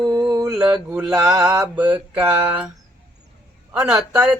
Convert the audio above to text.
ફૂલ ગુલાબ કા. અને અત્યારે.